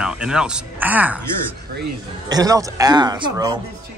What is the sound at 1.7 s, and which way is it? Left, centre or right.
Speech, right.